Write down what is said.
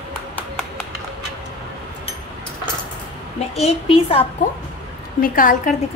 मैं एक पीस आपको निकाल कर दिखा।